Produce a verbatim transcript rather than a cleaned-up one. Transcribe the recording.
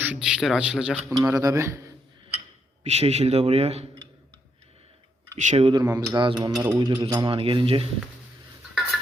Şu dişler açılacak. Bunlara da bir bir şekilde buraya bir şey uydurmamız lazım. Onlara uydurur zamanı gelince.